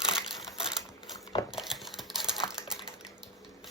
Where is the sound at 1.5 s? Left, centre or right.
Centre.